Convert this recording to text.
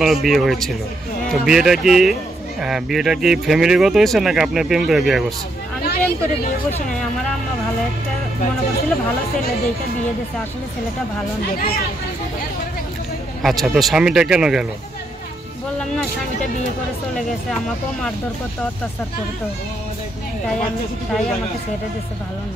বিয়ে হয়েছিল, তো বিয়েটা কি ফ্যামিলিগত হয়েছে নাকি আপনি প্রেম করে বিয়ে করছেন? আমি প্রেম করে বিয়ে করছি না, আমার আম্মা ভালো একটা মনে করছিল ভালো ছেলে দেখে বিয়ে দিয়েছে, আসলে ছেলেটা ভালো না। আচ্ছা, তো স্বামীটা কেন গেল? বললাম না, স্বামীটা বিয়ে করে চলে গেছে, আমাকেও মারধর করতো, অত্যাচার করতো, তাই আমাকে ছেড়ে দিয়েছে, ভালো না।